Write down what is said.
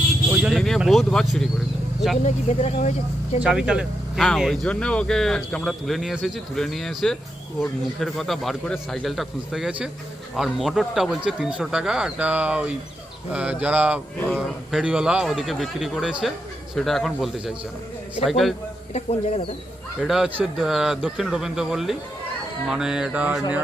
ওই জন্য এই নিয়ে বহুতবার চুরি করেছে। ওই জন্য কি বেঁধে রাখা হয়েছে চেন? চাবি তাহলে? হ্যাঁ, ওই জন্য ওকে আজকে আমরা তুলে নিয়ে এসেছি। তুলে নিয়ে এসে ওর মুখের কথা বার করে সাইকেলটা খুঁজতে গেছে, আর মোটরটা বলছে 300 টাকা একটা ওই যারা ফেরিওয়ালা ওদিকে বিক্রি করেছে, সেটা এখন বলতে চাইছে না। সাইকেল। এটা কোন জায়গা দাদা? এটা হচ্ছে দক্ষিণ রবীন্দ্রপল্লী, মানে এটা।